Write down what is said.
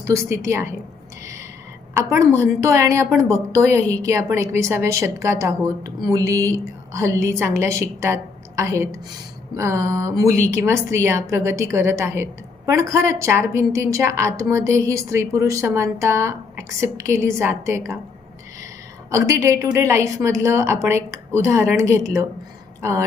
वस्तुस्थिती आहे. आपण म्हणतोय आणि आपण बघतोयही की आपण 21व्या शतकात आहोत, मुली हल्ली चांगल्या शिकतात आहेत, मुली किंवा स्त्रिया प्रगती करत आहेत, पण खरंच चार भिंतींच्या आतमध्ये ही स्त्री पुरुष समानता ॲक्सेप्ट केली जाते का? अगदी day to day लाईफमधलं आपण एक उदाहरण घेतलं.